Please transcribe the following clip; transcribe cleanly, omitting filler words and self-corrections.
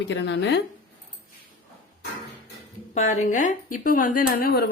நான் பாருங்க. இப்போ வந்து நான் ஒரு